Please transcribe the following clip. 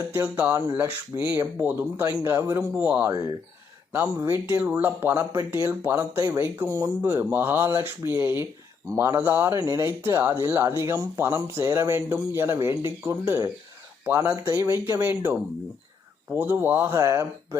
தான் லக்ஷ்மி எப்போதும் தங்க விரும்புவாள். நம் வீட்டில் உள்ள பணப்பெட்டியில் பணத்தை வைக்கும் முன்பு மகாலட்சுமியை மனதார நினைத்து அதில் அதிகம் பணம் சேர வேண்டும் என வேண்டிக் கொண்டு பணத்தை வைக்க வேண்டும். பொதுவாக.